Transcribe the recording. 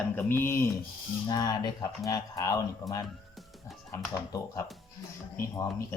ก็มีงาด้วยครับงาขาวนี่ประมาณ3 ช้อนโต๊ะครับ มีหอมมีกระ